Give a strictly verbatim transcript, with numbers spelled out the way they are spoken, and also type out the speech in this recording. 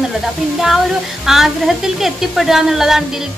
എന്നുള്ളത്. അപ്പോൾ എന്റെ ആ ഒരു ആഗ്രഹത്തിലേക്ക് എത്തിപ്പെടുക എന്നുള്ളതാണ് ഇതിൽ.